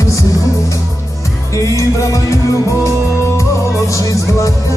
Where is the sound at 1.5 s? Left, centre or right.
Left.